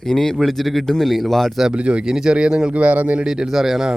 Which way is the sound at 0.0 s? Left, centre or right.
Centre.